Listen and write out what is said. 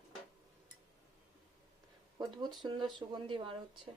অদ্ভুত সুন্দর সুগন্ধি বার হচ্ছে।